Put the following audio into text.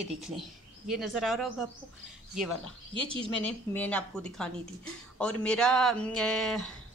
देख लें, ये नज़र आ रहा होगा आपको, ये वाला, ये चीज़ मैंने मेन आपको दिखानी थी। और मेरा।